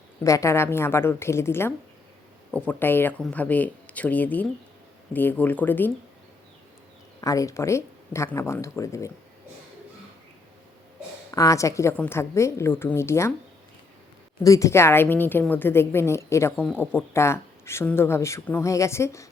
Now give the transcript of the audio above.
Batter আমি আবারও ঢেলে দিলাম। ওপরটা এরকমভাবে ছড়িয়ে দিন, দিয়ে গোল করে দিন, আর এরপরে ঢাকনা বন্ধ করে দেবেন। আঁচ একই রকম থাকবে, low to medium. 2 থেকে 2.5 মিনিটের মধ্যে দেখবেন এরকম ওপরটা সুন্দরভাবে শুকনো হয়ে গেছে।